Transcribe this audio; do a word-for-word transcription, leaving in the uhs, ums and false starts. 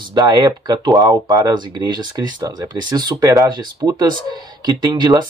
Da época atual para as igrejas cristãs. É preciso superar as disputas que têm dilacerado.